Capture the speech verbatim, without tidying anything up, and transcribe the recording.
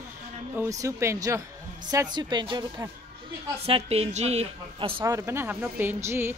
و سی و پنجاه، صد سی و پنجاه رو کن، صد پنجی أسعار بنا هفنو پنجی.